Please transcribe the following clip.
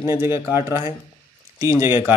कितने जगह काट रहा है, 3 जगह काट।